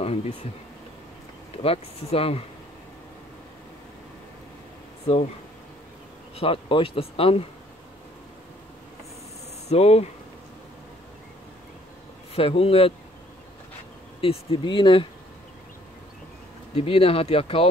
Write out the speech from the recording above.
Ein bisschen Wachs zusammen. So, schaut euch das an. So verhungert ist die Biene. Die Biene hat ja kaum